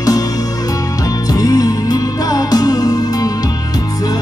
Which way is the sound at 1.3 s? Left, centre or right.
Left.